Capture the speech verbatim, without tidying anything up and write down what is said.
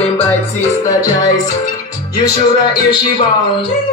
Invite Sister Joyce. You shoulda hear she ball.